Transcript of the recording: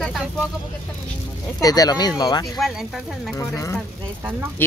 Tampoco, porque está lo mismo. Esta, es de lo mismo, ¿va? Es igual, entonces mejor estas no.